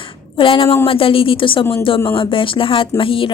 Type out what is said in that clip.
Wala namang madali dito sa mundo, mga besh. Lahat mahirap.